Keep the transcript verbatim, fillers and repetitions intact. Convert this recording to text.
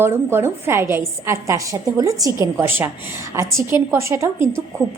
গরম গরম fried rice আর তার সাথে হলো চিকেন কষা। আর চিকেন কষাটাও কিন্তু খুব।